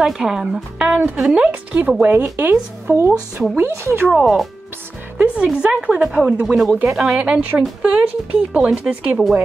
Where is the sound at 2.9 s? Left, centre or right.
Right.